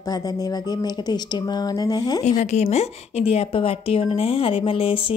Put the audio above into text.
හදන්න. ඒ වගේම මේකට ස්ටීමර් ඕන නැහැ. ඒ වගේම ඉඳිආප්ප වට්ටි ඕන නැහැ. හරිම ලේසි.